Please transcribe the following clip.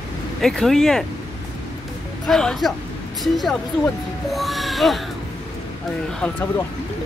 哎，可以耶！开玩笑，7下不是问题。哎，好了，差不多。